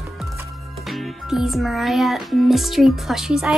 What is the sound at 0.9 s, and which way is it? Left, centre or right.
Music, centre.